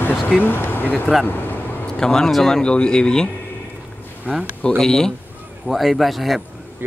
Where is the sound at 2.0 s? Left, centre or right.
Centre.